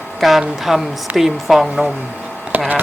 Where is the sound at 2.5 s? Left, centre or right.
Right.